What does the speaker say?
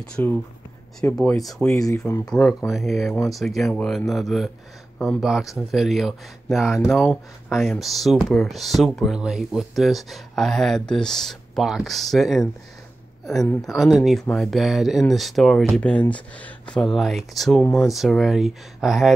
YouTube? It's your boy Tweezy from Brooklyn here once again with another unboxing video. Now I know I am super, super late with this. I had this box sitting and underneath my bed in the storage bins for like 2 months already. I had